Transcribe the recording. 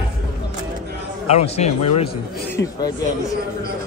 I don't see him. Wait, where is he? He's right behind the security guard.